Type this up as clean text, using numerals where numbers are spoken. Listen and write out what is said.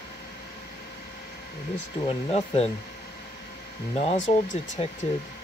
It is doing nothing. Nozzle detected.